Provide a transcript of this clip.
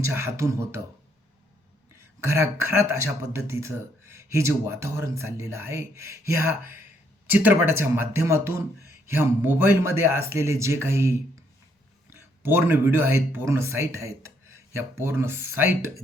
हातून होतं. घराघरात अशा पद्धतीचं हे जे वातावरण चाललेलं आहे, ह्या चित्रपटाच्या माध्यमातून ह्या मोबाईलमध्ये असलेले जे काही पोर्न व्हिडिओ आहेत, पोर्न साईट आहेत, या पोर्न साईट.